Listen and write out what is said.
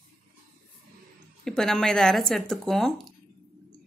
இப்போ நம்ம இதை அரைச்சி எடுத்துக்குவோம்.